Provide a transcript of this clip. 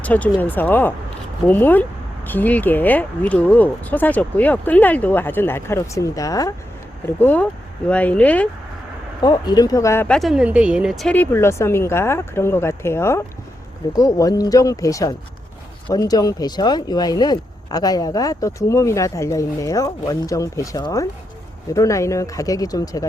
쳐주면서 몸은 길게 위로 솟아졌고요. 끝날도 아주 날카롭습니다. 그리고 이 아이는 이름표가 빠졌는데 얘는 체리 블러썸인가 그런 것 같아요. 그리고 원종 패션, 이 아이는 아가야가 또 두 몸이나 달려있네요. 원종 패션. 이런 아이는 가격이 좀 제가